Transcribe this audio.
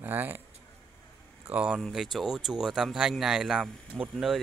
Đấy. Còn cái chỗ chùa Tam Thanh này là một nơi.